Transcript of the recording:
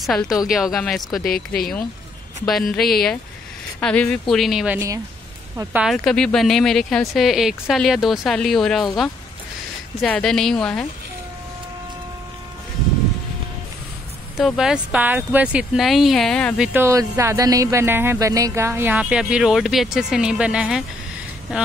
साल तो हो गया होगा मैं इसको देख रही हूँ, बन रही है, अभी भी पूरी नहीं बनी है। और पार्क अभी बने मेरे ख्याल से 1 साल या 2 साल ही हो रहा होगा, ज़्यादा नहीं हुआ है। तो बस पार्क बस इतना ही है, अभी तो ज़्यादा नहीं बना है, बनेगा। यहाँ पे अभी रोड भी अच्छे से नहीं बना है।